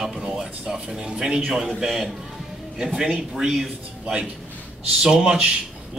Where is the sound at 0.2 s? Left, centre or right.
Centre.